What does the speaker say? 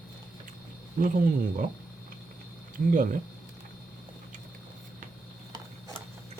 뿌려서 먹는 건가? 신기하네.